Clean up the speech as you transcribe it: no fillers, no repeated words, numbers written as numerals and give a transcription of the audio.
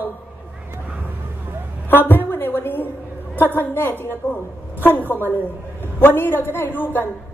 หากแม้ว่าในวันนี้ ถ้าท่านแน่จริงแล้วก็ท่านเข้ามาเลย วันนี้เราจะได้รู้กัน